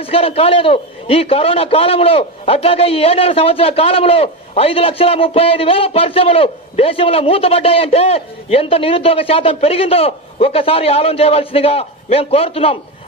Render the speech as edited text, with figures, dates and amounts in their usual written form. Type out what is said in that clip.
పరిష్కారం కాలేదు. ఈ కరోనా కాలంలో అట్లాగే ఈ 7.5 సంవత్సరాల కాలంలో 5,35,000 పరిశ్రమలు దేశంలో మూతపడ్డాయంటే ఎంత నిరుద్యోగ శాతం పెరిగిందో ఒక్కసారి ఆలోచన చేయవలసిందిగా మేము కోరుతున్నాం.